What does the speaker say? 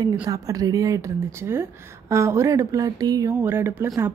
இங்கே சாப்பாடு ரெடி ஆகிட்டு இருந்துச்சு. ஒரு அடுப்பில் டீயும் ஒரு அடுப்பில் சாப்பாடு.